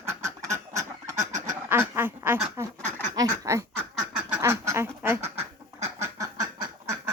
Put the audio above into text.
আয় আয় আয় আয় আয় আয় আয় আয় আয়।